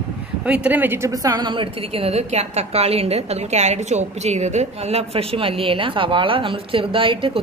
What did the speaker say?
അപ്പോൾ ഇത്രയും വെജിറ്റബിൾസ് ആണ് നമ്മൾ എടുത്തിരിക്കുന്നത്. തക്കാളി ഉണ്ട്, അതുപോലെ ക്യാരറ്റ് ചോപ്പ് ചെയ്തത്, നല്ല ഫ്രഷ് മല്ലിയില, സവാള നമ്മൾ ചെറുതായിട്ട്.